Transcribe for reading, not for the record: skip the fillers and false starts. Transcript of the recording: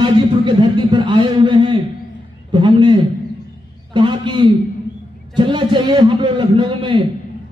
गाजीपुर के धरती पर आए हुए हैं, तो हमने कहा कि चलना चाहिए। हम लोग लखनऊ में।